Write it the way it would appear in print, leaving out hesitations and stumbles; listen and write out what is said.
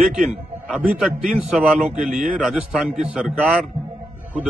लेकिन अभी तक 3 सवालों के लिए राजस्थान की सरकार, खुद।